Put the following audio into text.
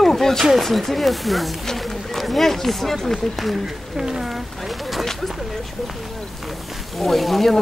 Получается интересно. Мягкие, светлые такие. Ой, мне.